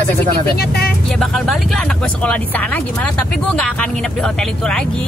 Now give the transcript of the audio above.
CCTV-nya Teh. Ya bakal balik lah, anak gue sekolah di sana gimana, tapi gue nggak akan nginep di hotel itu lagi.